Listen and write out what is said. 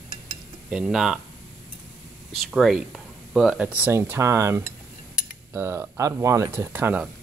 and not scrape, but at the same time, I'd want it to kind of